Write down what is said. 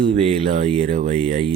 2025.